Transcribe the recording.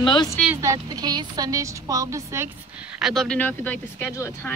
Most days that's the case. Sundays 12 to 6. I'd love to know if you'd like to schedule a time.